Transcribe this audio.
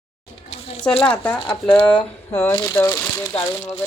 चला आता आपलं हे म्हणजे गाळून वगैरे.